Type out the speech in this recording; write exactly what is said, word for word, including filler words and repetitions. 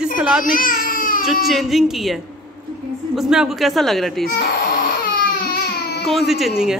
इस सलाद में जो चेंजिंग की है उसमें आपको कैसा लग रहा है टेस्ट? कौन सी चेंजिंग है?